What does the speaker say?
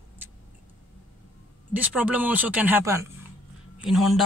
This problem also can happen in Honda.